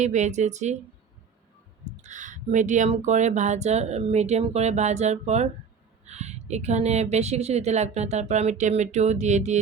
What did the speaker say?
ভেজেছি। মিডিয়াম করে ভাজার পর এখানে বেশি কিছু দিতে লাগবে না। তারপর আমি টমেটো দিয়ে।